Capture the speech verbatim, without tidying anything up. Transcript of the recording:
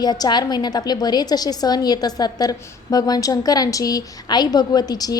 या चार महिन्यात आपले बरेच असे सण येत असतात. तर भगवान शंकरांची, आई भगवतीची.